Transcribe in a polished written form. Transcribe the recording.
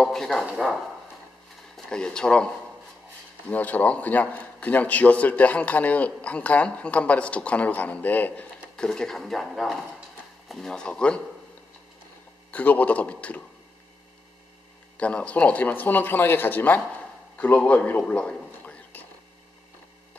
이렇게가 아니라 그러니까 얘처럼 이 녀석처럼 그냥 쥐었을 때 한 칸, 한 칸 반에서 두 칸으로 가는데 그렇게 가는 게 아니라 이 녀석은 그거보다 더 밑으로. 그러니까 손은 어떻게 보면 손은 편하게 가지만 글러브가 위로 올라가게 만든 거예요. 이렇게.